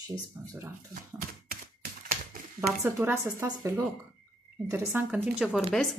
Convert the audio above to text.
Și spânzurată. V-ați săturat să stați pe loc. Interesant că în timp ce vorbesc,